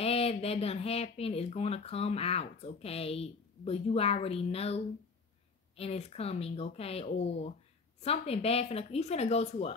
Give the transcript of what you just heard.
Bad that done happened is going to come out, okay? But you already know, and it's coming, okay? Or something bad, you finna go to